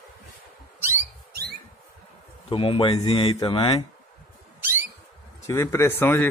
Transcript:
Tomou um banhozinho aí também. Tive a impressão de